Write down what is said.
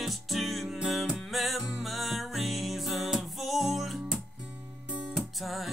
To the memories of old times.